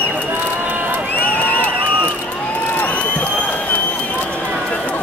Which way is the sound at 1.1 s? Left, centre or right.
Left.